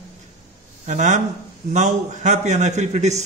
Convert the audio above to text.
And I'm now happy and I feel pretty